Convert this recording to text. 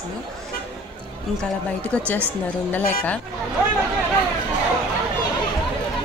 ఇంకా అలా బయటకు వచ్చేస్తున్నారు ఉండలేక.